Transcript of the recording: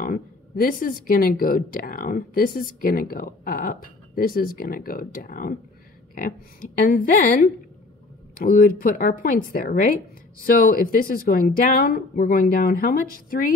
This is going to go down. This is going to go up. This is going to go down, okay? And then we would put our points there, right? So if this is going down, we're going down how much? 3.